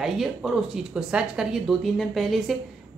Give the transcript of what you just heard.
जाइए और उस चीज़ को सर्च करिए 2-3 दिन पहले से।